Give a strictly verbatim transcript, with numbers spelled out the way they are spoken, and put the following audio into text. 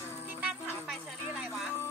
พี่ตั้มถามว่าไปเชอรี่อะไรวะ